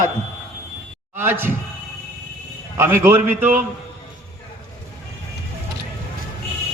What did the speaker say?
আজ আমি গর্বিত।